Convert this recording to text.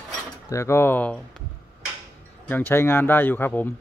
แต่ก็ ยังใช้งานได้อยู่ครับผม